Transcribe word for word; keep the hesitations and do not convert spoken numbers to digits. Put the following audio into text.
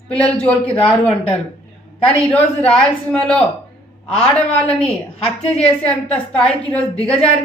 పిల్లల జోలికి రారు అంటారు. కానీ ఈరోజు రాయలసీమలో ఆడవాళ్ళని హత్య చేసేంత స్థాయికి ఈరోజు దిగజారి.